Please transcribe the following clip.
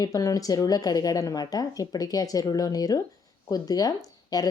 సమీపంలోని చెరువులో కడిగాడనమాట. ఇప్పటికీ ఆ చెరువులో నీరు కొద్దిగా ఎర్ర.